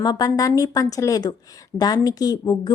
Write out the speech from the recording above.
బంధాన్ని పంచలేదు. దానికి ఉగ్గు.